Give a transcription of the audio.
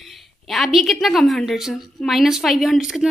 अब ये कितना कम है 100 से, -5 या 100 से कितना।